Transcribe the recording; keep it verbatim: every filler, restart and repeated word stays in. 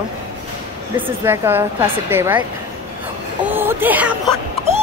This is like a classic day, right? Oh, they have hot.